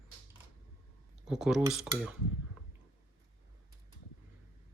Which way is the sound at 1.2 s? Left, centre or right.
Centre.